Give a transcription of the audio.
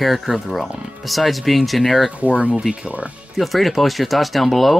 Character of their own, besides being generic horror movie killer? Feel free to post your thoughts down below.